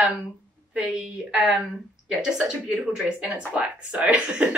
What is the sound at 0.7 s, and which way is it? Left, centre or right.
Speech, centre.